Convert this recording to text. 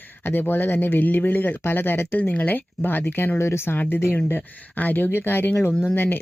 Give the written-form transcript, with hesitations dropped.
അതേപോലെ തന്നെ വെല്ലുവിളികൾ പലതരത്തിൽ നിങ്ങളെ ബാധിക്കാനുള്ളൊരു സാധ്യതയുണ്ട്. ആരോഗ്യകാര്യങ്ങളൊന്നും തന്നെ